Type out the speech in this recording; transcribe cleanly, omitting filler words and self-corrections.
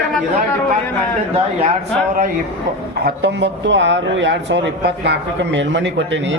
ಇದ ಡಿಪಾರ್ಟ್ಮೆಂಟ್ 19-6-2024ಕ್ಕೆ ಮೇಲ್ಮನಿ ಕೊಟ್ಟೇನಿ.